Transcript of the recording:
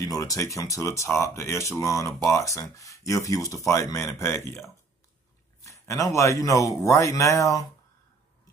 You know, to take him to the top, the echelon of boxing, if he was to fight Manny Pacquiao. And I'm like, you know, right now,